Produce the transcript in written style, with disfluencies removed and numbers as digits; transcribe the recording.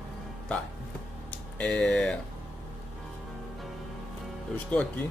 Tá. Eu estou aqui.